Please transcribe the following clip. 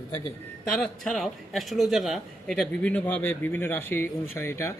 থাকে। তারা ছাড়াও অ্যাস্ট্রোলজাররা এটা বিভিন্নভাবে বিভিন্ন রাশি অনুসারে এটা।